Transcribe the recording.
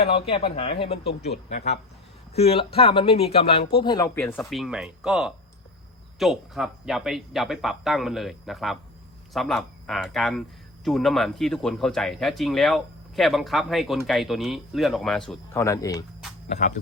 เราแก้ปัญหาให้มันตรงจุดนะครับ คือถ้ามันไม่มีกำลังปุ๊บให้เราเปลี่ยนสปริงใหม่ก็ จบครับ อย่าไปปรับตั้งมันเลยนะครับสำหรับการจูนน้ำมันที่ทุกคนเข้าใจ แท้จริงแล้วแค่บังคับให้กลไกตัวนี้เลื่อนออกมาสุดเท่านั้นเองนะครับ